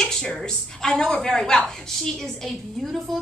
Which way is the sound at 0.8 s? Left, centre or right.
Centre.